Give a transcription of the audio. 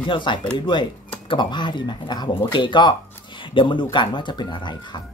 ที่เราใส่ไปด้วยกระเป๋าผ้าดีไหมนะครับผมโอเคก็ เดี๋ยวมาดูกันว่าจะเป็นอะไรครับ